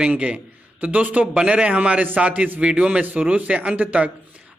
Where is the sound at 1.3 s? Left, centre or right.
Right.